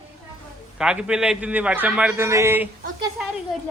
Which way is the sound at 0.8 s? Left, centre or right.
Centre.